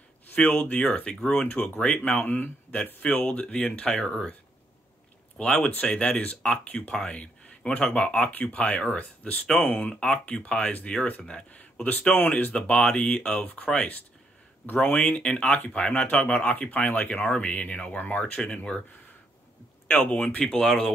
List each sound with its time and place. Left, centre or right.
0.3 s speech: left
1.5 s speech: left
2.8 s speech: left
5.4 s speech: centre
19.9 s speech: left
20.6 s speech: centre